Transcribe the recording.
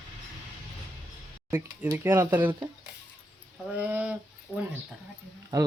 ಇದಕ್ಕೇನಂತಾರೆ ಇದಕ್ಕೆ? ಅದು ಉಣ್ಣೆ ಅಂತಾರೆ. ಅಲ್ಲ.